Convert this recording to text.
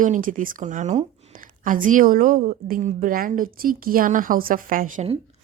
నుంచి తీసుకున్నాను. అజియోలో దీని బ్రాండ్ వచ్చి కియానా house of fashion.